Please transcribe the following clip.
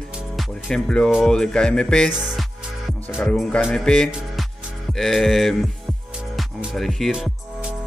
Por ejemplo, de KMPs. Vamos a cargar un KMP. Vamos a elegir.